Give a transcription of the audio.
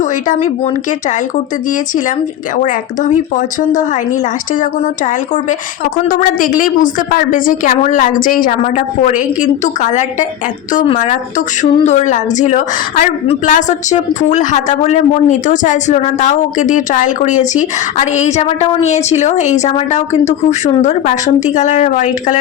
তো এটা আমি বোনকে ট্রায়াল করতে দিয়েছিলাম, ওর একদমই পছন্দ হয়নি। লাস্টে যখন ও ট্রায়াল করবে তখন তোমরা দেখলেই বুঝতে পারবে যে কেমন লাগছে এই জামাটা পরে। কিন্তু কালারটা এত মারাত্মক সুন্দর লাগছিল। আর প্লাস হচ্ছে ফুল হাতা বলে বোন নিতেও চাইছিল না, তাও ওকে দিয়ে ট্রায়াল করিয়েছি। আর এই জামাটাও নিয়েছিল, এই জামাটাও কিন্তু খুব সুন্দর, বাসন্তী কালার আর হোয়াইট কালার।